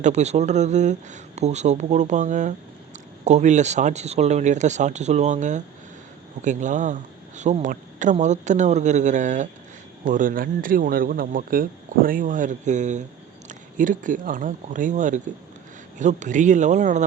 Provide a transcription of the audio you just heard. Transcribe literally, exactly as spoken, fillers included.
போய் சொல்கிறது, புதுசாக ஒப்பு கொடுப்பாங்க, கோவிலில் சாட்சி சொல்ல வேண்டிய இடத்துல சாட்சி சொல்லுவாங்க. ஓகேங்களா? ஸோ மற்ற மதத்தினருக்கு இருக்கிற ஒரு நன்றி உணர்வு நமக்கு குறைவாக இருக்குது இருக்குது ஆனால் குறைவாக இருக்குது. ஏதோ பெரிய லெவலில் நடந்த.